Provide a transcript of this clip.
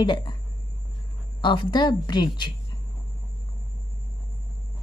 Of the bridge.